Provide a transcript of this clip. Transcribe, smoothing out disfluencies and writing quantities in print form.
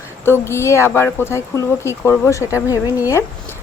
তো গিয়ে আবার কোথায় খুলবো কী করব সেটা ভেবে নিয়ে।